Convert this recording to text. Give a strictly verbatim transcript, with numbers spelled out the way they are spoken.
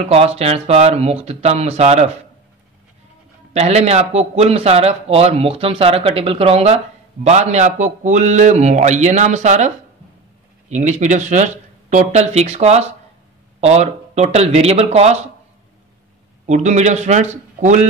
Cost stands for मुख्ततम मसारफ। पहले मैं आपको कुल मसारफ और मुख्ततम मसारफ का टेबल करवाऊंगा, बाद में आपको कुल मुअय्यना मसारफ, English medium students total fix cost और total variable cost, Urdu medium students कुल।